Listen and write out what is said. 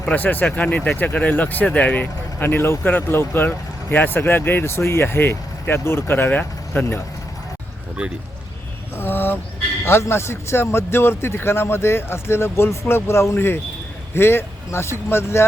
प्रशासकांनी त्याच्याकडे लक्ष द्यावे आणि लवकरात लवकर ह्या सगळ्या गैरसोयी आहे त्या दूर कराव्या. धन्यवाद. रेडी. आज नाशिकच्या मध्यवर्ती ठिकाणामध्ये असलेलं golf club ground हे नाशिकमधल्या.